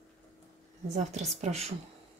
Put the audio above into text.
Завтра спрошу.